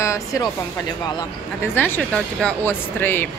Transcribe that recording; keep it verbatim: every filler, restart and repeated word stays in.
Сиропом поливала. А ты знаешь, что это у тебя острый?